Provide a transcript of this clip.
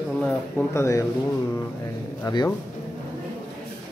Una punta de algún avión.